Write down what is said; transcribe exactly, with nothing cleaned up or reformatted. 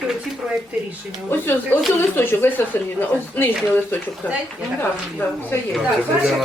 Ці проекти рішення. Ось, ось, ось листочок, Леся Сергіївна, ось нижній листочок. Так, Я так да, да, все є. Це буде.